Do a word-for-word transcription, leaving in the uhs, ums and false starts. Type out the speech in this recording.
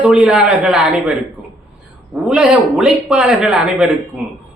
தொழிலாளர்கள் அனைவருக்கும், உலக உழைப்பாளர்கள் அனைவருக்கும்.